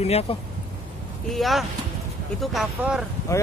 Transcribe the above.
Dunia kok. Iya, itu cover. Oh.